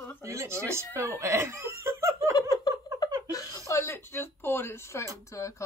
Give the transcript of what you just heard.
You literally spilt it. I literally just poured it straight onto her car.